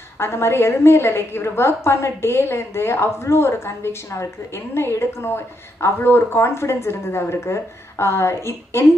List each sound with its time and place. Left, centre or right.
0.2 s a woman's voice: left